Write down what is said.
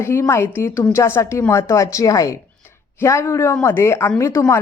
ही माहिती तुमच्यासाठी महत्त्वाची आहे. ह्या व्हिडिओमध्ये आम्ही तुम्हाला.